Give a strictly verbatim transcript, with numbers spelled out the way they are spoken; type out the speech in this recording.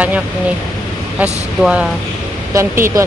Banyak ini S dua dua puluh.